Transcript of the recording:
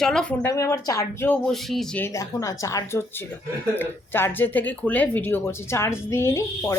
চলো ফোনটা আমি আবার চার্জেও বসিয়েছি, দেখো না চার্জ হচ্ছিল, চার্জের থেকে খুলে ভিডিও করছি, চার্জ দিয়ে নি পরে।